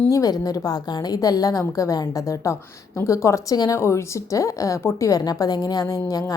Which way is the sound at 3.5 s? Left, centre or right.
Left.